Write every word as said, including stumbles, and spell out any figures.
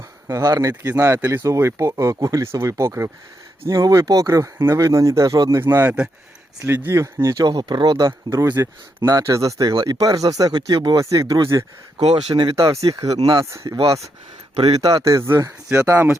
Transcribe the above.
Гарний такий, знаєте, лісовий, по- е, ку- лісовий покрив. Сніговий покрив, не видно ніде жодних, знаєте, слідів, нічого, природа, друзі, наче застигла. І перш за все хотів би вас всіх, друзі, кого ще не вітав, всіх нас і вас привітати з святами.